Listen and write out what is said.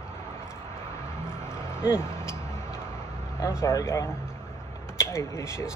I'm sorry, y'all. I ain't getting shit.